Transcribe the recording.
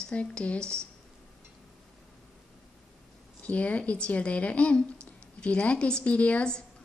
Like this. Here is your letter M. If you like these videos,